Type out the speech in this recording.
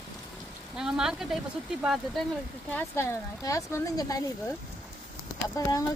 நாங்கள் மார்க்கெட்டை இப்போ சுற்றி பார்த்துட்டு எங்களுக்கு கேஷ் தான். கேஷ் வந்து இங்கே மலிவு. அப்போ நாங்கள்.